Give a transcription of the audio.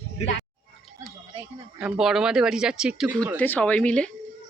বড় মাদের বাড়ি যাচ্ছি একটু ঘুরতে সবাই মিলে।